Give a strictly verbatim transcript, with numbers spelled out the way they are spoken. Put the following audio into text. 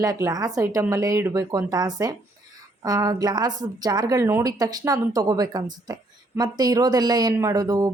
Glass ಐಟಮಲ್ಲೇ ಇಡಬೇಕು ಅಂತ ಆಸೆ. ಗ್ಲಾಸ್ ಜಾರ್ಗಳು ನೋಡಿದ ತಕ್ಷಣ ಅದನ್ನು ತೊಗೋಬೇಕನ್ಸುತ್ತೆ. ಮತ್ತು ಇರೋದೆಲ್ಲ ಏನು ಮಾಡೋದು?